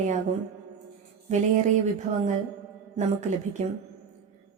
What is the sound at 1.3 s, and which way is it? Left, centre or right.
A woman's voice, right.